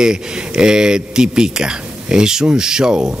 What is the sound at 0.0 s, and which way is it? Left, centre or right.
Speech, centre.